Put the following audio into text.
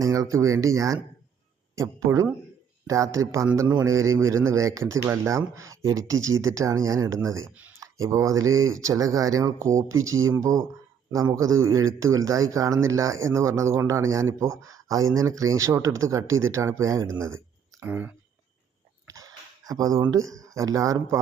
നിങ്ങൾക്ക് വേണ്ടി ഞാൻ എപ്പോഴും രാത്രി 12 മണി വരെയും വരുന്ന വേക്കൻസികളെല്ലാം എഡിറ്റ് ചെയ്തിട്ടാണ് ഞാൻ ഇടുന്നത്. ഇപ്പോൾ അതിൽ ചില കാര്യങ്ങൾ കോപ്പി ചെയ്യുമ്പോൾ നമുക്കത് എഴുത്ത് വലുതായി കാണുന്നില്ല എന്ന് പറഞ്ഞത് കൊണ്ടാണ് ഞാനിപ്പോൾ അതിൽ നിന്ന് സ്ക്രീൻഷോട്ട് എടുത്ത് കട്ട് ചെയ്തിട്ടാണ് ഇപ്പോൾ ഞാൻ ഇടുന്നത്. അപ്പോൾ അതുകൊണ്ട് എല്ലാവരും.